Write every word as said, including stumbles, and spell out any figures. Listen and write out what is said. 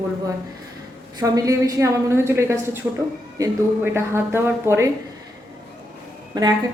বলবো আর, সব মিলিয়ে মিশিয়ে আমার মনে হয়েছিল এই কাজটা ছোট, কিন্তু এটা হাত দেওয়ার পরে মানে এক।